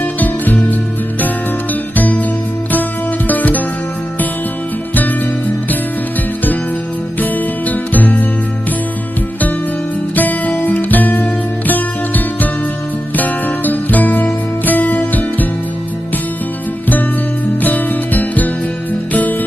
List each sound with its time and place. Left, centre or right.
0.0 s music: left
2.0 s music: left
3.2 s music: left
4.9 s music: left
7.2 s music: left
10.2 s music: left
17.6 s music: left